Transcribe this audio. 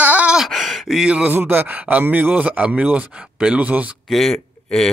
Y resulta, amigos, amigos pelusos, que